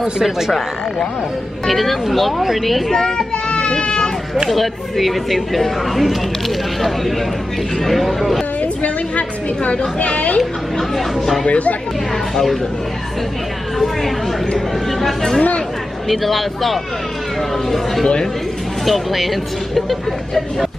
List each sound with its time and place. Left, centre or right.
0.0 s speech: centre
1.7 s speech: centre
2.9 s a child's voice: centre
4.5 s speech: centre
7.8 s speech: centre
8.8 s a woman's voice: left
10.8 s speech: centre
11.4 s a woman's voice: left
14.9 s speech: centre
18.0 s speech: centre
18.9 s speech: centre